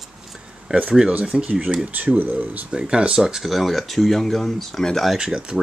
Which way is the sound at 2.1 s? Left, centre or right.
Right.